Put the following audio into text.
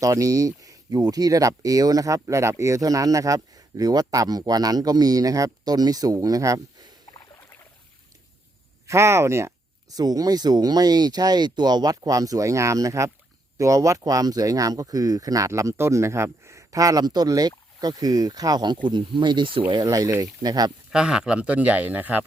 ตอนนี้อยู่ที่ระดับเอวนะครับ ระดับเอวเท่านั้นนะครับ หรือว่าต่ำกว่านั้นก็มีนะครับ ต้นไม่สูงนะครับ ข้าวเนี่ยสูงไม่สูงไม่ใช่ตัววัดความสวยงามนะครับ ตัววัดความสวยงามก็คือขนาดลำต้นนะครับ ถ้าลำต้นเล็กก็คือข้าวของคุณไม่ได้สวยอะไรเลยนะครับ ถ้าหากลำต้นใหญ่นะครับ